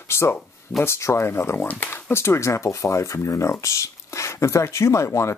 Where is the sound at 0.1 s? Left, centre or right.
Left.